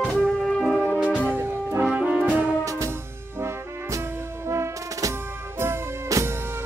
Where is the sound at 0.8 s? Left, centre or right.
Centre.